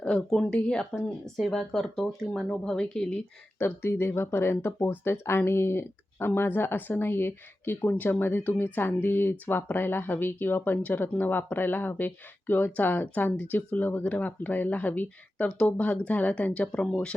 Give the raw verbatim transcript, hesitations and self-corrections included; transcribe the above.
कोणतीही आपण सेवा करतो ती मनोभावे केली तर ती देवापर्यंत पोहोचतेच. आणि माझं असं नाही आहे की कुंच्यामध्ये तुम्ही चांदीच वापरायला हवी किंवा पंचरत्न वापरायला हवे किंवा चा चांदीची फुलं वगैरे वापरायला हवी, तर तो भाग झाला त्यांच्या प्रमोशन.